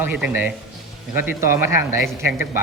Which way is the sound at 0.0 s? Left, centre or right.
Centre.